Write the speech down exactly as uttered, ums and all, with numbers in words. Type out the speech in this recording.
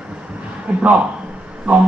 A drop from.